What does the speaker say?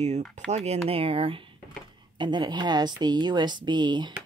You plug in there, and then it has the USB.